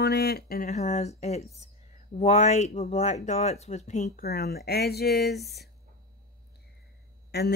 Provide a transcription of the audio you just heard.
On it, and it's white with black dots with pink around the edges. And